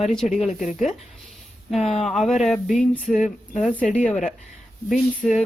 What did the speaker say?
மாதிரி செடிகளுக்கு இருக்குது. அவரை, பீன்ஸு, அதாவது செடி அவரை, பீன்ஸு,